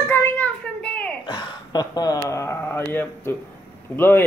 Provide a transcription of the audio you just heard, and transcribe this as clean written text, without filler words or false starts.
Coming out from there. You have to blow it.